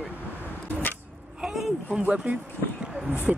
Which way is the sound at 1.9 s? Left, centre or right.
Right.